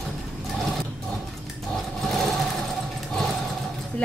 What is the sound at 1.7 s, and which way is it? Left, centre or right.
Sewing machine, centre.